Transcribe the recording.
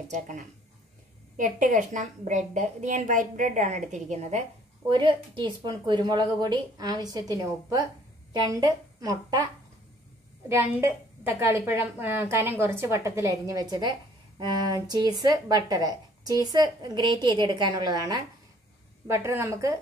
വെച്ചേക്കണം. 8 കഷ്ണം ബ്രെഡ്, ഇത് ഞാൻ വൈറ്റ് ബ്രെഡാണ് എടുത്തിരിക്കുന്നത്. 1 ടീസ്പൂൺ കുരുമുളക് പൊടി, ആവശ്യത്തിന് ഉപ്പ്, 2 മുട്ട, 2 തക്കാളിപ്പഴം കനം കുറച്ച് വട്ടത്തിൽ അരിഞ്ഞു വെച്ചത്, cheese, butter. Cheese great ചെയ്തെടുക്കാനുള്ളതാണ്. Butter നമുക്ക്